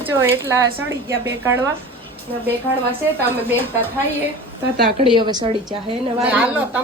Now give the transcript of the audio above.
જો એટલા સડી ગયા બે કાણવા ને બે કાણવા છે તો અમે બેસતા થઈએ તો તાકડી હવે સડી જાહે ને વાર. હાલો.